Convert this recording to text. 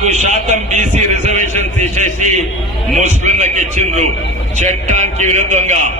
శాతం BC reservation తీసేసి ముస్లింలకు ఇచ్చిండ్రు చట్టానికి విరుద్ధంగా.